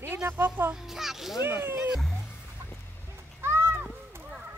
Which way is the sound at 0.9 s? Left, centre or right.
Centre.